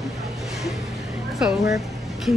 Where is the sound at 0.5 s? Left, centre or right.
Centre.